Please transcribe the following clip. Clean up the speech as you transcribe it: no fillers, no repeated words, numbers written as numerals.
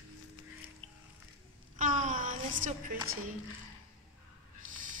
Ah, they're still pretty.